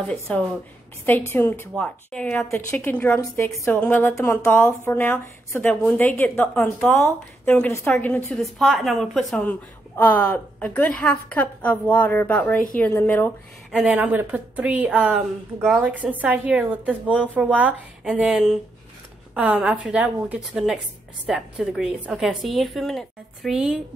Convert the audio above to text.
It, so stay tuned to watch. I got the chicken drumsticks, so I'm gonna let them unthaw for now, so that when they get the unthaw, then we're gonna start getting into this pot, and I'm gonna put some a good half cup of water about right here in the middle, and then I'm gonna put 3 garlics inside here and let this boil for a while, and then after that we'll get to the next step to the ingredients. Okay, I'll see you in a few minutes. 3